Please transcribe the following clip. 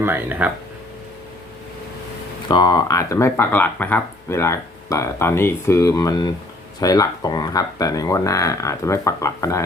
ใหม่นะครับ ก็อาจจะไม่ปักหลักนะครับ เวลาแต่ตอนนี้คือมันใช้หลักตรงนะครับ แต่ในงวดหน้าอาจจะไม่ปักหลักก็ได้。